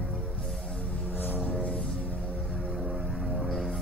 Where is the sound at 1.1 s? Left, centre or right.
Left.